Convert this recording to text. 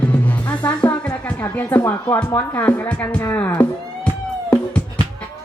อาสานต่อกันแล้วกันค่ะเปลี่ยนจังหวะกอดหมอนคางกันแล้วกันค่ะ